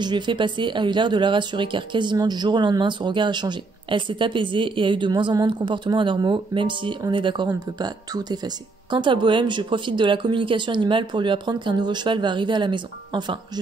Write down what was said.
Je lui ai fait passer a eu l'air de la rassurer car quasiment du jour au lendemain, son regard a changé. Elle s'est apaisée et a eu de moins en moins de comportements anormaux, même si on est d'accord, on ne peut pas tout effacer. Quant à Bohème, je profite de la communication animale pour lui apprendre qu'un nouveau cheval va arriver à la maison. Enfin,